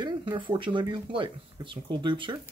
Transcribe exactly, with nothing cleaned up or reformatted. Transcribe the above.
And our Fortune Lady Light. Got some cool dupes here.